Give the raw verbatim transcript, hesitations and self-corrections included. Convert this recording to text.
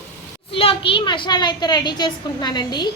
పులుసులోకి మసాలా అయితే రెడీ చేసుకుంటున్నానండి.